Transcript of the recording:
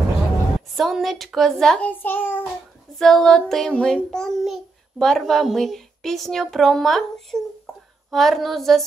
Сонечко за золотими барвами пісню про гарну.